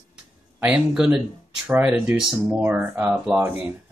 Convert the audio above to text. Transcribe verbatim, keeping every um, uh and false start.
I am gonna try to do some more, uh, blogging.